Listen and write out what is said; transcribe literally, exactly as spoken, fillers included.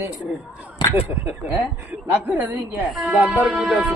நக்குறது இங்க. இந்த அந்த இருக்கு.